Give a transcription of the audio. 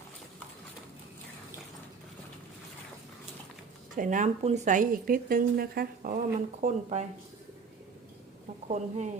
ใส่น้ำปูนใสอีกนิดนึงนะคะ เพราะว่ามันข้นไป คนให้